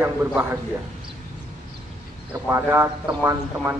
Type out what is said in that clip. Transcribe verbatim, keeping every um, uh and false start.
Yang berbahagia, kepada teman-teman.